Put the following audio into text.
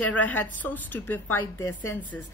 Terror had so stupefied their senses.